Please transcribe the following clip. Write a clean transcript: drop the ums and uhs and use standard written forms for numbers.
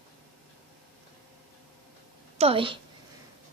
Toi.